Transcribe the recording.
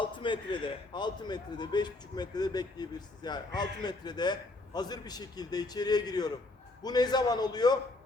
6 metrede, 6 metrede, 5,5 metrede bekleyebilirsiniz. Yani 6 metrede hazır bir şekilde içeriye giriyorum. Bu ne zaman oluyor?